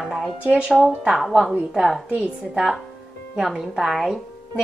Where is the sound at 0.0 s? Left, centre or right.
Centre.